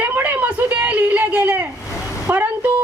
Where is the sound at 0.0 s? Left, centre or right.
Right.